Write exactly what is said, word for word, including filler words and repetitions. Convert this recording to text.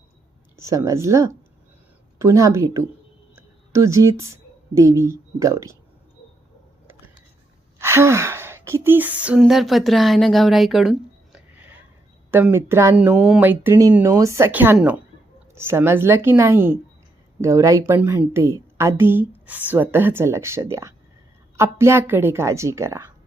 समजलं? पुन्हा भेटू. तुझीच देवी गौरी. हा, किती सुंदर पत्र आहे ना गौराईकडून. तर मित्रांनो, मैत्रिणींनो, सख्यांनो, समजलं की नाही? गौराई पण म्हणते, आधी स्वतःचं लक्ष द्या, आपल्याकडे काळजी करा.